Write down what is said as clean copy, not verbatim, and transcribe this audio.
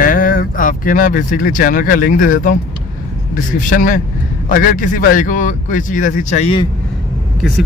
मैं आपके ना बेसिकली चैनल का लिंक दे देता हूँ डिस्क्रिप्शन में, अगर किसी भाई को कोई चीज़ ऐसी चाहिए, किसी।